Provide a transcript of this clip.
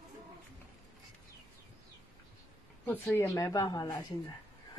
不吃也没办法了，现在。